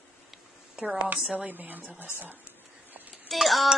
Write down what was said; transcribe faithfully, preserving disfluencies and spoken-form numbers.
They're all Silly Bandz, Alyssa. They are.